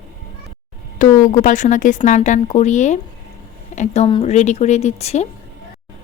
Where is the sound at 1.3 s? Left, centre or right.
Left.